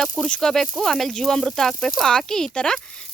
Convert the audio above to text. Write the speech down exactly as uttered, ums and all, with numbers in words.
ಕುರ್ಚ್ಕೋಬೇಕು, ಆಮೇಲೆ ಜೀವಾಮೃತ ಹಾಕಬೇಕು. ಹಾಕಿ ಈ ಥರ.